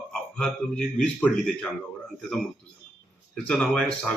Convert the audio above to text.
अपघात म्हणजे वीज पडली त्याच्या अंगावर आणि त्याचा मृत्यू झाला. त्याचं नाव आहे.